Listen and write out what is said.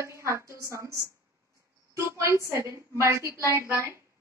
We have two sums. 2.7 multiplied by